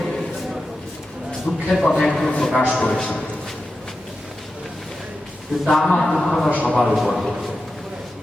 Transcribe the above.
দুঃখের কথা একটু প্রকাশ করেছেন, কিন্তু আমার দুঃখটা সবার উপরে।